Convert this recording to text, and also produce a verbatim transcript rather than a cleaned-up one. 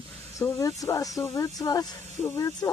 So wird's was, so wird's was, so wird's was.